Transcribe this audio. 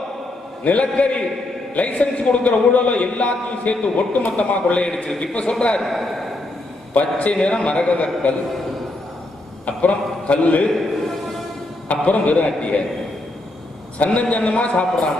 நிலக்கரி லைசன்ஸ் கொடுக்கிற ஊழலோ எல்லாத்தையும் சேர்த்து ஒட்டுமொத்தமா கொள்ளையடிச்சிருக்கு. இப்ப சொல்றாரு, பச்சை நிறம் மரகதக்கல், அப்புறம் கல்லு, அப்புறம் வெறும் அட்டிய சன்னஞ்சன்னமா சாப்பிடுறான்.